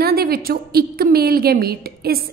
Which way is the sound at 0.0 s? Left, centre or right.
Right.